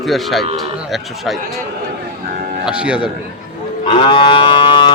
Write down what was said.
60, 160, 80,000 করে।